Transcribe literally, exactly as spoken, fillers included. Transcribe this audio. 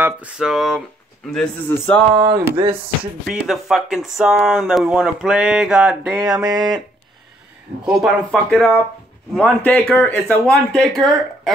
Up. So this is a song. This should be the fucking song that we want to play. God damn it. Hope I don't fuck it up. One taker. It's a one taker.